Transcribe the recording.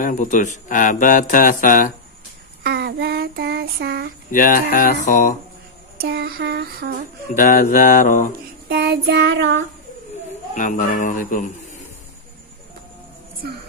Putus. Abatasa. Abatasa. Jaha kho. Jaha kho. Dazaro. Dazaro. Nah, barakallahu fikum.